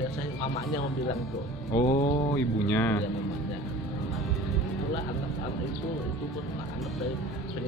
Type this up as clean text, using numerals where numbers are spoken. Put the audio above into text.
Saya mamanya mau bilang tuh. Oh, ibunya. Ya, mamanya. Itulah anak-anak itu pun anak saya.